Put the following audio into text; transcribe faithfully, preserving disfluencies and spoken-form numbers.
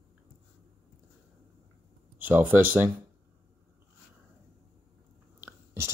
So first thing is to